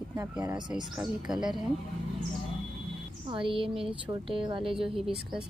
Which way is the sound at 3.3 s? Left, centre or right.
Right.